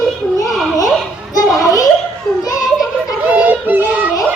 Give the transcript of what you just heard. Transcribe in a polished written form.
पुण्य आहे. तर आई, तुमच्या यासाठी साठवलेली पुण्य आहे.